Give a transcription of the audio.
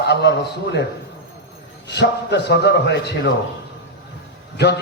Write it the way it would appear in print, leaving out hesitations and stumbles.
আল্লাহ রসুলের শক্ত সদর হয়েছিল। যদি।